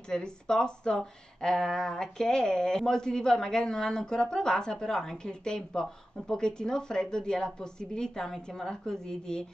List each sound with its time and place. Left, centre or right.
0.1 s speech: centre